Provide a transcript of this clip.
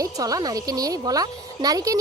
চলা, নারীকে নিয়েই বলা, নারীকে।